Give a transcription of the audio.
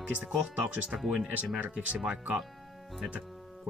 Kohtauksista kuin esimerkiksi vaikka, että.